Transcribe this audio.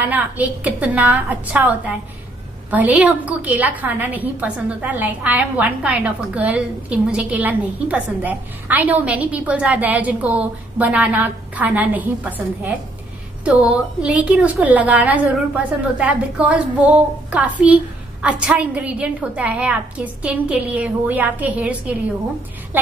ये कितना अच्छा होता है। भले ही हमको केला खाना नहीं पसंद होता, like I am one kind of a girl कि मुझे केला नहीं पसंद है। I know many peoples are there जिनको बनाना खाना नहीं पसंद है, तो लेकिन उसको लगाना जरूर पसंद होता है because वो काफी अच्छा इंग्रेडिएंट होता है आपके स्किन के लिए हो या आपके हेयर्स के लिए हो।